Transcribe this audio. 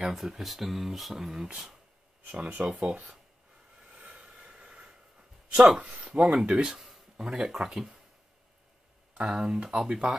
Again for the pistons and so on and so forth. So, what I'm going to do is, I'm going to get cracking, and I'll be back.